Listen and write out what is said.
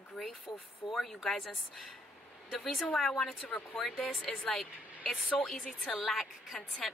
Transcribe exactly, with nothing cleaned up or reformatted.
Grateful for, you guys. And the reason why I wanted to record this is like, it's so easy to lack content.